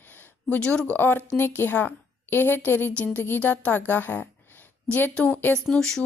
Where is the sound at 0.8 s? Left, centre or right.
Left.